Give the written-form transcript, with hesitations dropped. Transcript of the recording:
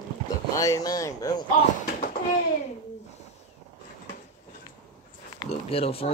The 99, bro. Oh, hey. The ghetto phone.